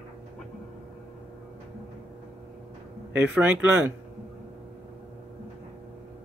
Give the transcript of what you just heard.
Hey, Franklin.